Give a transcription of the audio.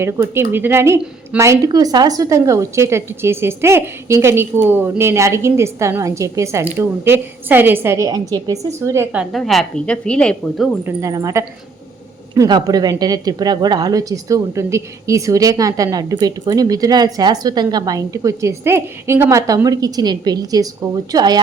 విడగొట్టి మిథునాని మా ఇంటికి శాశ్వతంగా వచ్చేటట్టు చేసేస్తే ఇంకా నీకు నేను అడిగింది ఇస్తాను అని చెప్పేసి అంటూ ఉంటే సరే సరే అని చెప్పేసి సూర్యకాంతం హ్యాపీగా ఫీల్ అయిపోతూ ఉంటుందన్నమాట. ఇంకా అప్పుడు వెంటనే త్రిపుర కూడా ఆలోచిస్తూ ఉంటుంది, ఈ సూర్యకాంతాన్ని అడ్డు పెట్టుకొని మిథున శాశ్వతంగా మా ఇంటికి వచ్చేస్తే ఇంకా మా తమ్ముడికి ఇచ్చి నేను పెళ్లి చేసుకోవచ్చు. ఆ